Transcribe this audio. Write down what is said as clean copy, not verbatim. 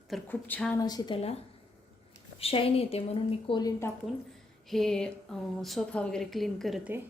तर खूप छान अशी त्याला शाईन येते, म्हणून मी कोलिन टाकून हे सोफा वगैरे क्लीन करते.